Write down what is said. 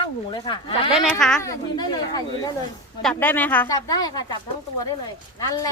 างหูเลยค่ะ จับได้ไหมคะ ยืนได้เลยค่ะยืนได้เลย จับได้ไหมคะ จับได้ค่ะ จับทั้งตัวได้เลย นั่นแหละ